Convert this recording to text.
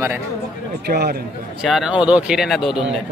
चार। चार। वो दो खीरे ने, दो दुंदे।